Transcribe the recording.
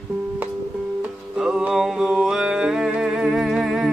Along the way.